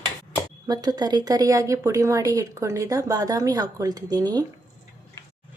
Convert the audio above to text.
ಮತ್ತು ತರಿ ತರಿಯಾಗಿ ಪುಡಿ ಮಾಡಿ ಇಟ್ಕೊಂಡಿದ್ದ ಬಾದಾಮಿ ಹಾಕ್ಕೊಳ್ತಿದ್ದೀನಿ.